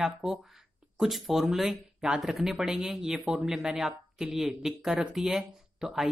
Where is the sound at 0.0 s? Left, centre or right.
Centre.